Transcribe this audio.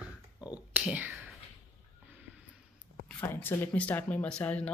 Okay, fine. So let me start my massage now.